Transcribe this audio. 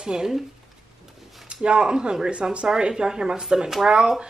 10. Y'all, I'm hungry, so I'm sorry if y'all hear my stomach growl.